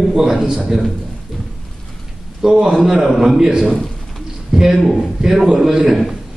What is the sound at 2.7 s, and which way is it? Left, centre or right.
Speech, centre.